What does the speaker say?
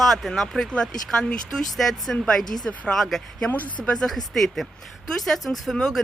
Наприклад, ich kann mich durchsetzen bei dieser Frage. Я можу себе захистити. Durchsetzungsvermögen.